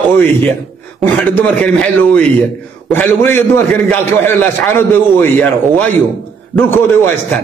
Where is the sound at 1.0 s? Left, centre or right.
Centre.